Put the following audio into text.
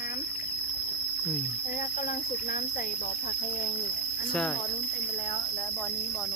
อืม แล้วกำลังสูบน้ำใส่บ่อผักขะแยงอยู่อัน ใช่ นี้บ่อนู้นเต็มไปแล้ว แล้วบ่อนี้บ่อ